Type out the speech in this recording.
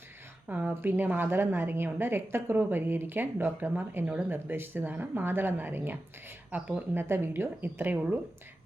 പിന്നെ മാതള നാരങ്ങയുണ്ട്. രക്തക്കുറവ് പരിഹരിക്കാൻ ഡോക്ടർമാർ എന്നോട് നിർദ്ദേശിച്ചതാണ് മാതള നാരങ്ങ. അപ്പോൾ ഇന്നത്തെ വീഡിയോ ഇത്രയേ ഉള്ളൂ.